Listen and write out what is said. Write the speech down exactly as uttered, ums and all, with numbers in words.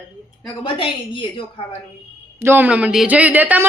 નકર બધાયની દીએ જો ખાવાનું. જો હમણાં મને દે જોયું દેતા.